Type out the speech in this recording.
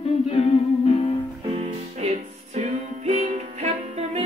Blue. It's two pink peppermint.